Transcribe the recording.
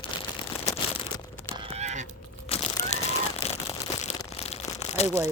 아이고.